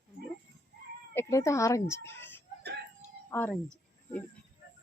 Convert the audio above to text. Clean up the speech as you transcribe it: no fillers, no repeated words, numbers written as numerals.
ఎక్కడైతే ఆరెంజ్ ఇది.